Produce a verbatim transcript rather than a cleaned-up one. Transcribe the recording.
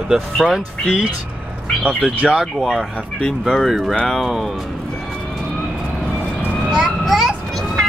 The front feet of the jaguar have been very round.